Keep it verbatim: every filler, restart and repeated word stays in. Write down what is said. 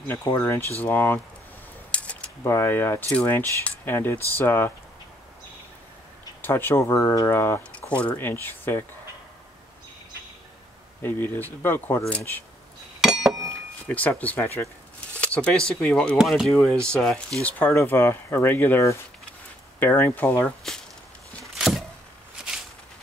And a quarter inches long by uh, two inch, and it's uh, touch over uh, quarter inch thick. Maybe it is about quarter inch, except it's metric. So basically what we want to do is uh, use part of a, a regular bearing puller.